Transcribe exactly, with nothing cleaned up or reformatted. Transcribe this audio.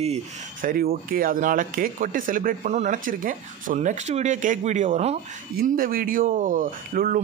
சரி ஓகே, அதனால் கேக் வெட்டி செலிப்ரேட் பண்ணணும்னு நினச்சிருக்கேன். So next video cake video வரும். இந்த வீடியோ லுல்லு.